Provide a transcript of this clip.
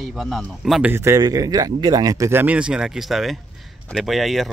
Y banano. No, hombre, si usted ve que gran, gran especial. Miren, señores, aquí está, ¿ve? Les voy a ir.